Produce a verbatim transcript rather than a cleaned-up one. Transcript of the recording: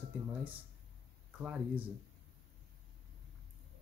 A ter mais clareza.